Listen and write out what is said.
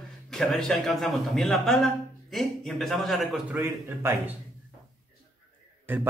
Que a ver si alcanzamos también la pala, ¿eh? Y empezamos a reconstruir el país. El